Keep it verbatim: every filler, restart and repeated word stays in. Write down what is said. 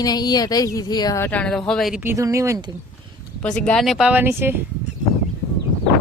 એને ઈ તરખી થઈ અટાણે તો હવારી પીધું નહીં હોય ને તે. પછી ગાને પાવાની છે.